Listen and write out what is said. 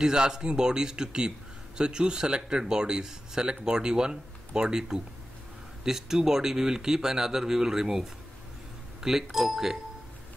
It is asking bodies to keep. So choose selected bodies. Select body 1, body 2. These two body we will keep and other we will remove. Click OK.